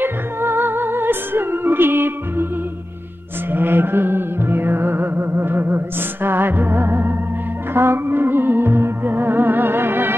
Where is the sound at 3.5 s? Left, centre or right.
Right.